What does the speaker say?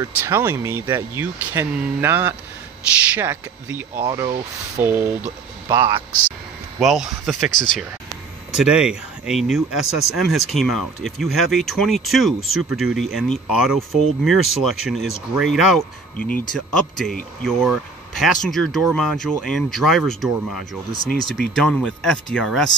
You're telling me that you cannot check the AutoFold box. Well, the fix is here. Today, a new SSM has came out. If you have a 22 Super Duty and the AutoFold mirror selection is grayed out, you need to update your passenger door module and driver's door module. This needs to be done with FDRS.